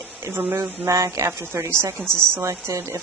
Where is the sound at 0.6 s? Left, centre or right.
Right.